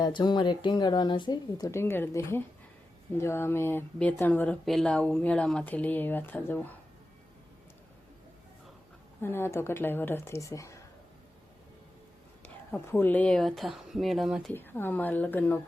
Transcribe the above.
આ ઝુમર એક ટીંગાડવાના છે, એ તો ટીંગાડી દે. જો અમે 2-3 વર્ષ પહેલાં આવું મેળામાંથી લઈ આવ્યા હતા, જવું. અને આ તો કેટલાય વર્ષથી છે. આ ફૂલ લઈ આવ્યા હતા મેળામાંથી. આ મારા લગ્નનો.